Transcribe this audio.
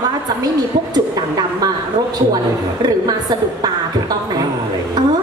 ว่าจะไม่มีพวกจุดด่างดำมารบกวน ใช่ครับ หรือมาสะดุดตาถูกต้องไหม ฝ้าอะไรอย่างเงี้ย เอ